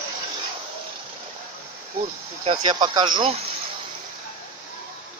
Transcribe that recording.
Курс сейчас я покажу.